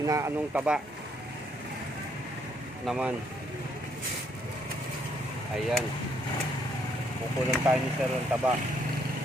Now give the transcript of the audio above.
Na anong taba naman. Ayan. Kukulan tayo ni sir ng taba.